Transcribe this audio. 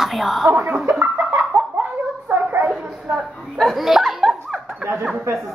Oh my god. You look so crazy. It's not. Now do Professor.